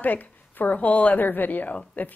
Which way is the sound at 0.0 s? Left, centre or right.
Left.